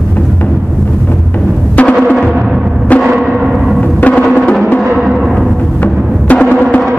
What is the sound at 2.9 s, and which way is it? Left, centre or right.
Timpani, left.